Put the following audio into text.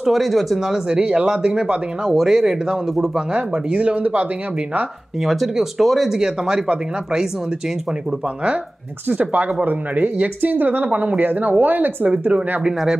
Storage வச்சிருந்தாலும் சரி, எல்லாத்துக்குமே பார்த்தீங்கன்னா ஒரே ரேட்டு தான் வந்து கொடுப்பாங்க. பட் இதில் வந்து பார்த்தீங்க அப்படின்னா நீங்கள் வச்சிருக்க ஸ்டோரேஜுக்கு ஏற்ற மாதிரி பார்த்தீங்கன்னா ப்ரைஸ் வந்து சேஞ்ச் பண்ணி கொடுப்பாங்க. நெக்ஸ்ட் ஸ்டெப் பார்க்க போகிறதுக்கு முன்னாடி எக்ஸ்சேஞ்சில் தானே பண்ண முடியாது, நான் OLXல வித்துருவேனே அப்படின்னு நிறைய